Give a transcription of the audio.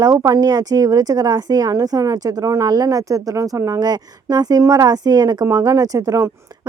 Love பண்ணியாச்சு, விருச்சிக ராசி, அனுச நட்சத்திரம், நல்ல நட்சத்திரம்னு சொன்னாங்க. நான் சிம்ம ராசி, எனக்கு மக நட்சத்திரம்.